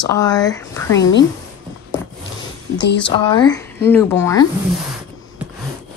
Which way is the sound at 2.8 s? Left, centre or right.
Left.